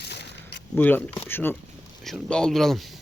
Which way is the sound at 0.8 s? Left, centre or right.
Centre.